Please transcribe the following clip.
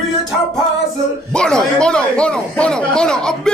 Create a puzzle. Bono, bono, bono, bono, bono. A